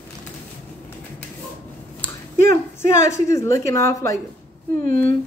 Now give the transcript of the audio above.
Yeah, see how she just looking off like,